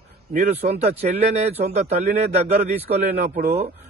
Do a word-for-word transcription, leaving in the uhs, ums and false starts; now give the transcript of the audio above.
మీరు సొంత చెల్లెనే, సొంత తల్లినే దగ్గర తీసుకోలేనప్పుడు.